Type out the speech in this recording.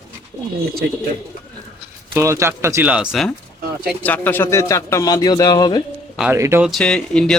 Total চারটা চিলা আছে, হ্যাঁ? চারটার সাথে চারটা মাদিও দেওয়া হবে। আর এটা হচ্ছে ইন্ডিয়া।